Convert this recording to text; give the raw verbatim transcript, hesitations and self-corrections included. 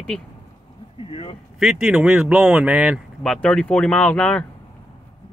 fifty? Yeah. fifty and the wind's blowing, man. About thirty, forty miles an hour.